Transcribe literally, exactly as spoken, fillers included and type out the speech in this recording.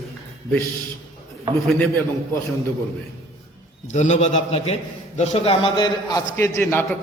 বেশ লুফে নেবে এবং পছন্দ করবে। ধন্যবাদ আপনাকে। দর্শক, আমাদের আজকে যে নাটক।